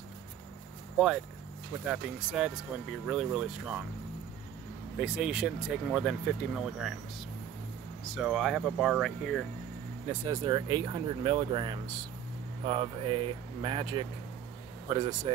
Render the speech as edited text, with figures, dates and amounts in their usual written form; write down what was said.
But with that being said, it's going to be really, really strong. They say you shouldn't take more than 50 milligrams. So I have a bar right here, and it says there are 800 milligrams of a magic, what does it say?